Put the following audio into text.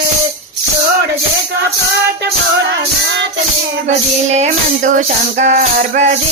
છોડજે કપટ ભોળાનાથને. ભજી લે મન તું શંકર, ભજી.